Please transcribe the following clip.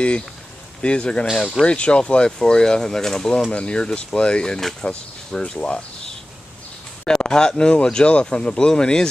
These are going to have great shelf life for you, and they're going to bloom in your display in your customers' lots. We have a hot new Weigela from the Bloom and